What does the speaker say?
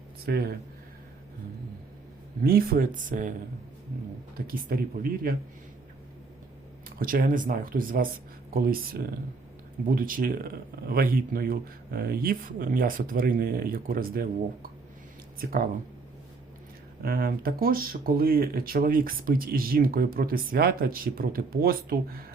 Це міфи, це, ну, такі старі повір'я. Хоча я не знаю, хтось з вас колись, будучи вагітною, їв м'ясо тварини, яку роздер вовк. Цікаво. Також, коли чоловік спить із жінкою проти свята чи проти посту,